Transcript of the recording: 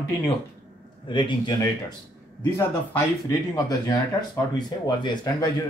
Continue rating generators. These are the five rating of the generators. What we say was the standby.